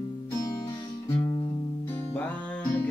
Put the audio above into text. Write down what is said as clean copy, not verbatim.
(no speech)